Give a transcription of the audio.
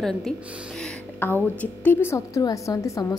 କରନ୍ତି। ଆଉ ଯେତେ ବି ଶତ୍ରୁ ଆସନ୍ତି ସମସ୍ତ।